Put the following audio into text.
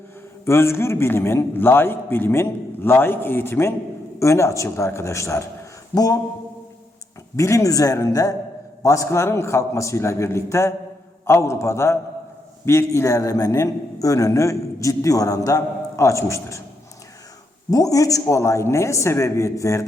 Özgür bilimin, laik bilimin, laik eğitimin önü açıldı arkadaşlar. Bu bilim üzerinde baskıların kalkmasıyla birlikte Avrupa'da bir ilerlemenin önünü ciddi oranda açmıştır. Bu üç olay neye sebebiyet verdi?